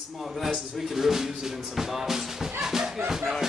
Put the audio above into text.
Small glasses, we could really use it in some bottles.